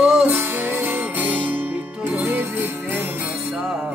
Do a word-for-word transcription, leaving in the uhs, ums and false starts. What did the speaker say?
Você e tudo revivendo nessa.